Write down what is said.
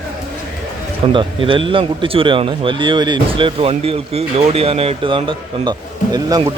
കണ്ടോ, ഇതെല്ലാം കുട്ടിച്ചൂരയാണ്. വലിയ വലിയ ഇൻസുലേറ്റർ വണ്ടികൾക്ക് ലോഡ് ചെയ്യാനായിട്ട് ഇതാണ്ട് കണ്ടോ, എല്ലാം കുട്ടി.